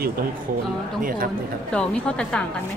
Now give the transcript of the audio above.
อยู่ตรงโคน อ๋อตรง เนี่ย โคน ครับนี่ครับ ดอกนี่เขาแตกต่างกันไหม